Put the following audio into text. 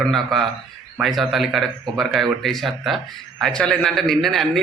ఒక మైసా తల్లి కాడ కొబ్బరికాయ కొట్టేసి అత్త. యాక్చువల్ ఏంటంటే నిన్ననే అన్ని.